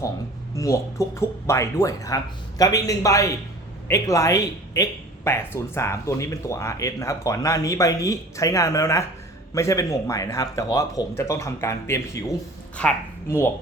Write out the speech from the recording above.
ของหมวกทุกๆใบด้วยนะครับ กับอีกหนึ่งใบ X Light X 803 ตัวนี้เป็นตัว RS นะครับ ก่อนหน้านี้ใบนี้ใช้งานมาแล้วนะ ไม่ใช่เป็นหมวกใหม่นะครับ แต่ว่าผมจะต้องทำการเตรียมผิวขัดหมวก